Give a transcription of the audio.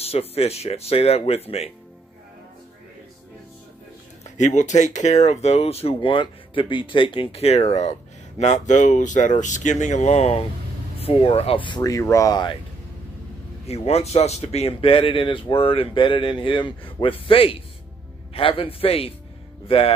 Sufficient. Say that with me. He will take care of those who want to be taken care of, not those that are skimming along for a free ride. He wants us to be embedded in His Word, embedded in Him with faith, having faith that